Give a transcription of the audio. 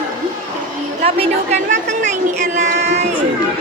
เราไปดูกันว่าข้างในมีอะไร